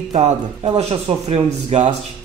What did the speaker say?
Ela já sofreu um desgaste.